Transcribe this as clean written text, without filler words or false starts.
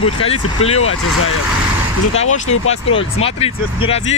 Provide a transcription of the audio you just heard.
Будет ходить и плевать из-за этого. Из-за того, что вы построили. Смотрите, если не разъедете.